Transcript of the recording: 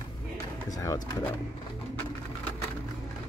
because of how it's put up.